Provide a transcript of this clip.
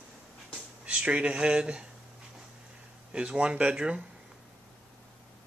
Straight ahead is one bedroom.